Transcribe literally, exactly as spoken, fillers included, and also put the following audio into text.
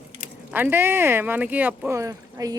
అంటే మనకి అప్పు అయ్యి.